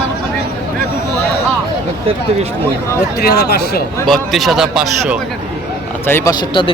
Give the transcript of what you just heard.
32,500। 32,500। আচ্ছা, এই পাশেরটা।